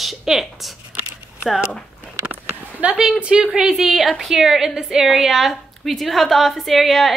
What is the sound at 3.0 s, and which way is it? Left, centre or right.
Speech, right.